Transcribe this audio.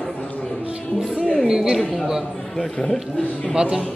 무슨 뮤비를 본 거야? 그래? 맞아.